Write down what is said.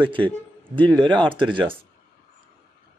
Buradaki dilleri arttıracağız.